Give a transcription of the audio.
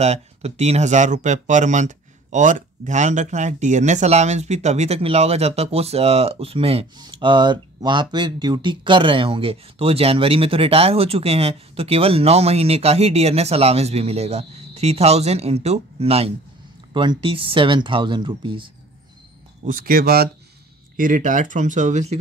है, तो 3000 रुपये पर मंथ। और ध्यान रखना है, डियरनेस अलाउंस भी तभी तक मिला होगा जब तक वो उसमें वहाँ पे ड्यूटी कर रहे होंगे। तो वो जनवरी में तो रिटायर हो चुके हैं, तो केवल 9 महीने का ही डियरनेस अलाउंस भी मिलेगा। 3000 into 9, 27,000 rupees। उसके बाद ही retired from service लिखा।